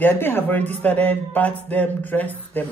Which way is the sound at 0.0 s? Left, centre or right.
Left.